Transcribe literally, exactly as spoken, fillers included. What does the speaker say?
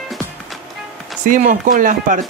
Seguimos con las partidas.